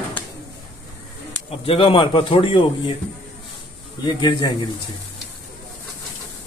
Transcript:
अब जगह हमारे पास थोड़ी हो गई है, ये गिर जाएंगे नीचे।